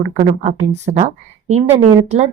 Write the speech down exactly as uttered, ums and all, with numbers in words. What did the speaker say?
கொடுக்கணும் அப்படின்னு சொன்னா இந்த நேரத்துல.